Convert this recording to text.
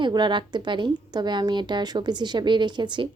এগুলো রাখতে পারি, তবে আমি এটা শোপিস হিসাবেই রেখেছি।